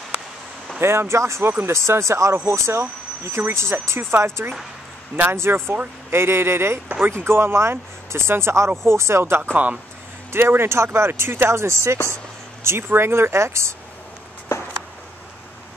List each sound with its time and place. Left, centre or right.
0.7 s speech: right
9.5 s speech: right
10.3 s speech: right
12.6 s speech: right